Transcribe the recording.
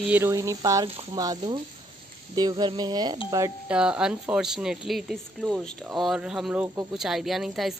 ये रोहिणी पार्क घुमा दूँ, देवघर में है, but unfortunately it is closed और हम लोगों को कुछ आइडिया नहीं था।